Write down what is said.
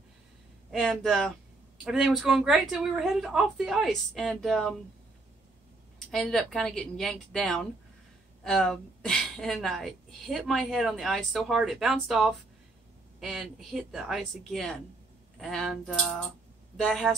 And everything was going great till we were headed off the ice. And I ended up kind of getting yanked down. And I hit my head on the ice so hard it bounced off and hit the ice again. And that has